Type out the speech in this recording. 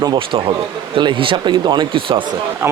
বসতে হবে। তাহলে হিসাবটা কিন্তু অনেক কিছু আছে।